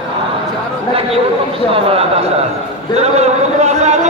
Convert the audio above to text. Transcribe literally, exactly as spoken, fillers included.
নাকি অন্য কিছু আমার আশা আছে? যেরকম অন্য কোনো আশা আছে?